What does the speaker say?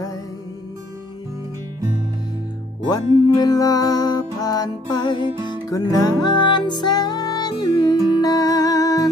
วันเวลาผ่านไป ก็นานแสน นาน